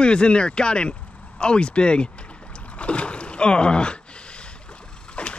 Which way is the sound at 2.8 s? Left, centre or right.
Left.